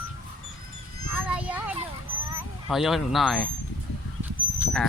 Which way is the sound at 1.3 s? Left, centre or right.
Centre.